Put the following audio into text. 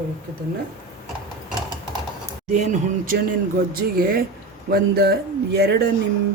ಇದನ್ನು ಇದೇನು ಹುಣ್ಸೆಹಣ್ಣಿನ ಗೊಜ್ಜಿಗೆ ಒಂದು 2.